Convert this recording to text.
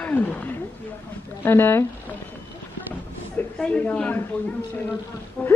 I know. 69.2.